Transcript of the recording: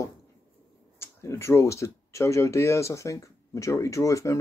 I think the draw was to Jojo Diaz, I think. Majority draw, if memory.